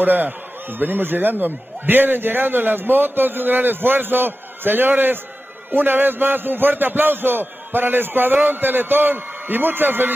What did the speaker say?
Ahora pues venimos llegando. Vienen llegando en las motos de un gran esfuerzo. Señores, una vez más un fuerte aplauso para el Escuadrón Teletón y muchas felicidades.